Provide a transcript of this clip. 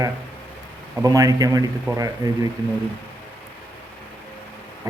അപമാനിക്കാൻ വേണ്ടിയിട്ട് കുറേ എഴുതി വയ്ക്കുന്നവരും.